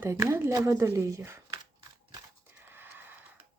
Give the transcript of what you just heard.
Дня для водоліїв.